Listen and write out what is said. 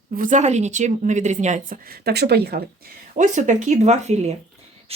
Взагалі нічим не відрізняється. Так що поїхали. Ось отакі два філе.